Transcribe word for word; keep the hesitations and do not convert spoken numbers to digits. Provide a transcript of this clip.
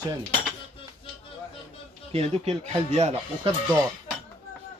ثاني كاين هادو، كاين الكحل ديالها وكدور.